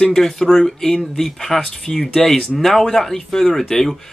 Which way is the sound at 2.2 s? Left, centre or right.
Centre.